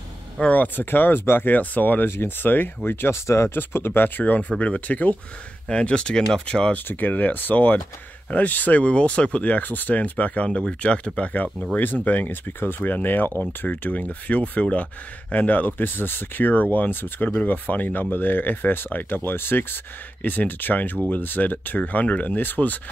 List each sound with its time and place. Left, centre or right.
0.4 s speech: left
3.3 s speech: left
3.5 s speech: left
4.2 s speech: left
6.7 s speech: left